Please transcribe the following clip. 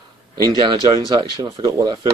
Indiana Jones action. I forgot what that film.